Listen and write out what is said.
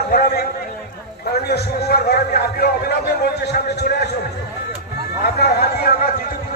ঘরামি, মাননীয় সুকুমার ঘরামি, আপনি অবিলম্বে মঞ্চের সামনে চলে আসুন। আপনার হাতে আমরা তৃতীয়।